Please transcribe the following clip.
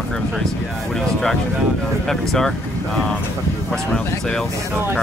Evans Racing, Woody's Traction, FXR, Western Reynolds Sales,